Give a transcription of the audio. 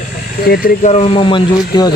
33 કરોડમાં મંજૂર થયો.